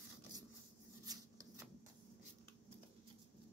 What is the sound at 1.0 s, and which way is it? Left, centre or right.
Rub, centre.